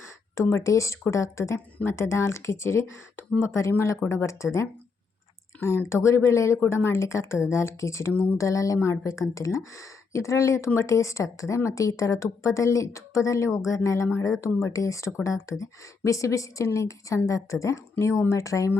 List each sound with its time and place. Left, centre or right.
0.5 s speech: left
5.5 s speech: left